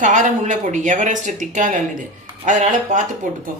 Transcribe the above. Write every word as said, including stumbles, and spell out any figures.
காரம் உள்ள பொடி, எவரெஸ்ட் திக்காலால் இது, அதனால் பார்த்து போட்டுக்கோங்க.